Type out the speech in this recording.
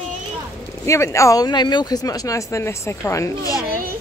Yeah, but oh no, Milka's much nicer than Nestle Crunch. Yeah.